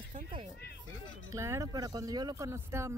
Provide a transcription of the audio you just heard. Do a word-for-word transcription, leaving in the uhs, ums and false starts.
Bastante. Claro, pero cuando yo lo conocí estaba